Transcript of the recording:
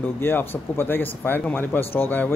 हो गया। आप सबको पता है कि सफ़ायर का हमारे पास स्टॉक आया हुआ।